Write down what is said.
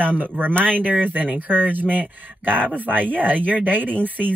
Reminders and encouragement. God was like, yeah, your dating season.